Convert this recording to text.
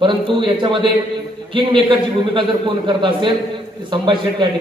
परंतु याच्यामध्ये किंग मेकरची भूमिका जर कोण करत असेल तर संभाजी शेठ त्या.